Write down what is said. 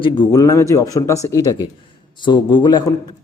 যে গুগল নামে যে অপশনটা আছে এইটাকে। সো গুগল এখন